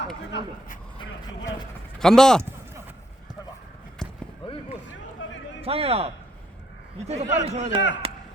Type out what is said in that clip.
간다. 창혜야, 밑에서 빨리 줘야 돼.